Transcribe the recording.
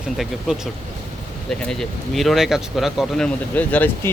থাকবে প্রচুর। দেখেন এই যে মিররে কাজ করা কটনের মধ্যে ড্রেস, যারা স্টিচ।